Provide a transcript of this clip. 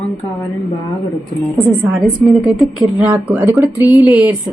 కావాలని బాగా అడుగుతున్నారు. అసలు సారీస్ మీదకైతే కిర్రాకు, అది కూడా 3 లేయర్స్.